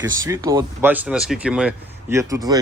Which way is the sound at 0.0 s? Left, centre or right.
Centre.